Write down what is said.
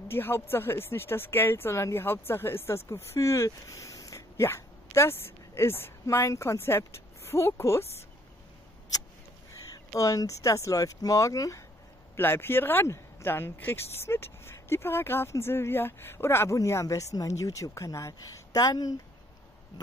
Die Hauptsache ist nicht das Geld, sondern die Hauptsache ist das Gefühl. Ja, das ist mein Konzept Fokus. Und das läuft morgen. Bleib hier dran, dann kriegst du es mit. Die Paragraphen Silvia, oder abonniere am besten meinen YouTube-Kanal. Dann